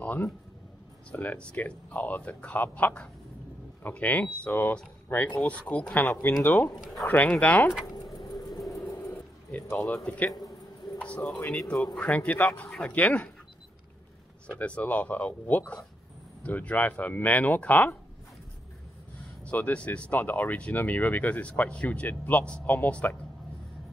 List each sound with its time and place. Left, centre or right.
0.0 s speech: centre
6.7 s speech: centre
7.2 s speech: centre
7.8 s keys jangling: left
8.5 s a sound: centre
8.8 s dog: left
9.1 s a sound: left
10.0 s speech: centre
11.0 s a sound: centre
11.8 s speech: centre
14.5 s speech: centre
19.4 s speech: centre